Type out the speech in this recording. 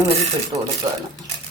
പരിപ്പിട്ട് കൊടുക്കുകയാണ്.